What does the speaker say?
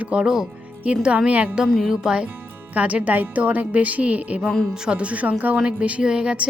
করো, কিন্তু আমি একদম নিরুপায়। কাজের দায়িত্ব অনেক বেশি এবং সদস্য সংখ্যাও অনেক বেশি হয়ে গেছে।